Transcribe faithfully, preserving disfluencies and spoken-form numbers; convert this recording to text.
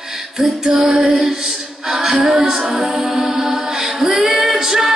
The dust has only.